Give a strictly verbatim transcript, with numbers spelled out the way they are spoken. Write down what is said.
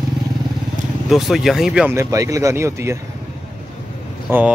दोस्तों यहीं पे हमने बाइक लगानी होती है और।